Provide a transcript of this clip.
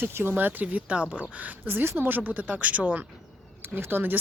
Кілометрів від табору. Звісно, може бути так, що ніхто не